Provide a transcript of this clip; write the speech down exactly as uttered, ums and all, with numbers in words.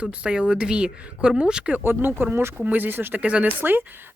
Тут стояли дві кормушки. Одну кормушку ми, звісно ж таки, занесли.